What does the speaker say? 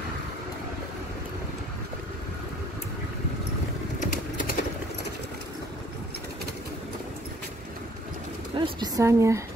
Расписание.